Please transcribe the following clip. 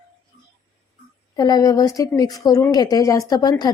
त्याला व्यवस्थित मिक्स करून घेते. जास्त पण.